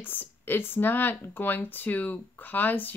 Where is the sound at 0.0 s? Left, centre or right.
Left.